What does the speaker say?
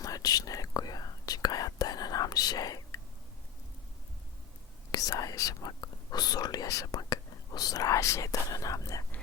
Bunları düşünerek uyu. Çünkü hayatta en önemli şey güzel yaşamak, huzurlu yaşamak. Huzur her şeyden önemli.